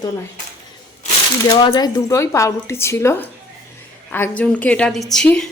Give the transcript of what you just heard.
তো নয়, কি দেওয়া যায়, দুটোই পাউরুটি ছিল, একজনকে এটা দিচ্ছি।